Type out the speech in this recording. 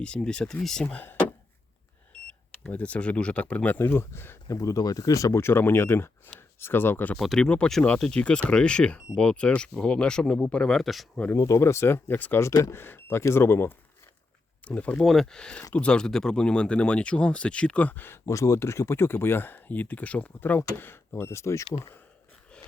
88. Давайте, це вже дуже так предметно йду. Не буду давати кришу, бо вчора мені один сказав, каже, потрібно починати тільки з криші, бо це ж головне, щоб не був перевертиш. Говорю, ну добре, все, як скажете, так і зробимо. Не фарбоване. Тут завжди, де проблемні моменти, нема нічого, все чітко. Можливо, трішки потьоки, бо я її тільки що потрав. Давайте стоечку.